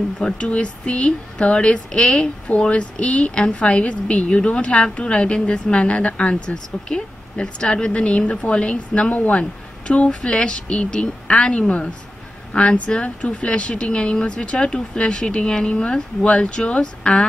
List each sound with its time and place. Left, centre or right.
0.4 s speech: left